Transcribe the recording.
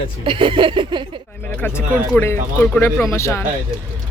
মিলে খাচ্ছি কুরকুরে, কুরকুরে প্রমোশন।